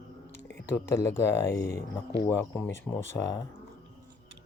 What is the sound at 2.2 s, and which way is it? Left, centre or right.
Speech, centre.